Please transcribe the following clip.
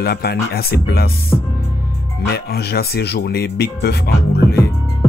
La pa ni asé plas. Mé an ja séjourné, big puff anwoulé.